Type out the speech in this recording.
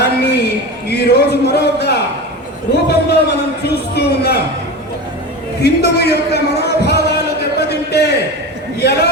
దాన్ని ఈ రోజు మరొక రూపంలో మనం చూస్తూ ఉన్నాం. హిందువు యొక్క మనోభావాలు దెబ్బతింటే ఎలా